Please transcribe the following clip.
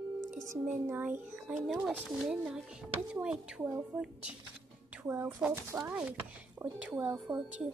It's midnight. I know it's midnight. It's like 12 or 2, 12:05 or 12:02.